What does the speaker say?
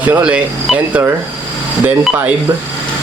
Yun uli, enter, then 5.